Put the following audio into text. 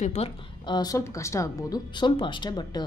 Paper ಸ್ವಲ್ಪ ಕಷ್ಟ ಆಗ್ಬೋದು, ಸ್ವಲ್ಪ ಅಷ್ಟೇ, ಬಟ್.